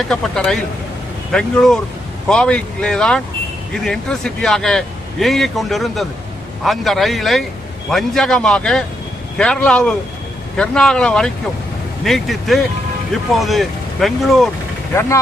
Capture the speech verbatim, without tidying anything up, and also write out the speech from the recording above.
இயக்கப்பட்ட ரயில் பெங்களூர் கோவையிலே தான் இது இன்டர்சிட்டியாக இயங்கிக் கொண்டிருந்தது. அந்த ரயிலை வஞ்சகமாக கேரளாவு எர்ணாகுளம் வரைக்கும் நீட்டித்து இப்போது பெங்களூர்.